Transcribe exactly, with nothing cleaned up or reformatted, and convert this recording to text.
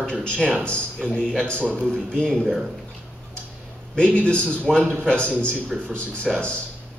Chance in the excellent movie Being There. Maybe this is one depressing secret for success.